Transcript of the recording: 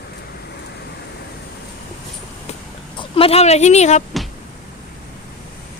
มาทำอะไรที่นี่ครับ